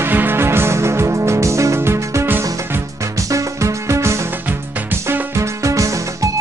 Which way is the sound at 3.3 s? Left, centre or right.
Right.